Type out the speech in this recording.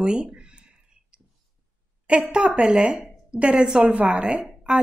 Etapele de rezolvare.